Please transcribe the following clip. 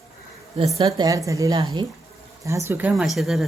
रस्सा तयार झालेला आहे. हा सुक्या माशाचा रस्सा.